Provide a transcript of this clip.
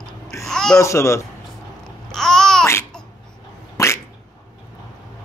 باشە باش.